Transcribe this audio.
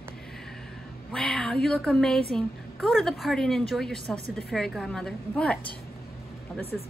Wow, you look amazing. Go to the party and enjoy yourself, said the fairy godmother. But, well, this is